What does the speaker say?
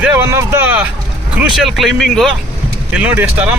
ಇದೇ one of the crucial climbing. ಇಲ್ಲಿ ನೋಡಿ ಎಷ್ಟು ಆರಾಮ.